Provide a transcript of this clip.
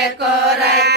को।